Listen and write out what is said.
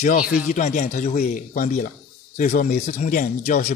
只要飞机断电，它就会关闭了。所以说每次通电，你只要是。